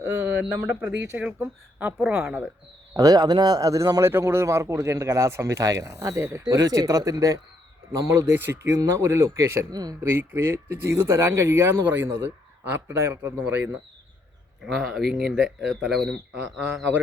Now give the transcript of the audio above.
നമ്മുടെ പ്രതീക്ഷകൾക്കും അപ്പുറമാണത്. അതിന് നമ്മൾ ഏറ്റവും കൂടുതൽ മാർക്ക് കൊടുക്കേണ്ടത് കലാസംവിധായകനാണ്. അതെ അതെ, ഒരു ചിത്രത്തിന്റെ നമ്മൾ ഉദ്ദേശിക്കുന്ന ഒരു ലൊക്കേഷൻ റീക്രിയേറ്റ് ചെയ്ത് തരാൻ കഴിയുക എന്ന് പറയുന്നത് ആർട്ട് ഡയറക്ടർ എന്ന് പറയുന്ന ആ വിങ്ങിന്റെ തലവനും അവർ.